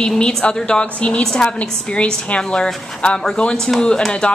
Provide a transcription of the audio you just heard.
He meets other dogs, he needs to have an experienced handler, or go into an adoption.